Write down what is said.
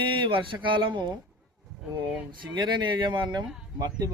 ఈ వర్షాకాలము సింగరేణి యాజమాన్యం మట్టి.